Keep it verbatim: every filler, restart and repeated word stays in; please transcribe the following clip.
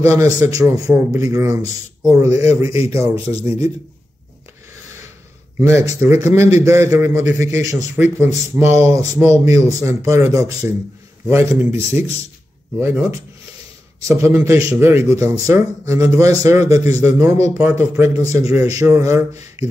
Ondansetron four milligrams orally every eight hours as needed. Next, recommended dietary modifications, frequent small, small meals and pyridoxine, vitamin B six. Why not? Supplementation, very good answer. And advise her that is the normal part of pregnancy and reassure her it